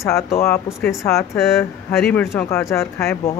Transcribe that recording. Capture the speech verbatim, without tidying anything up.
साथ, तो आप उसके साथ हरी मिर्चों का अचार खाएं, बहुत।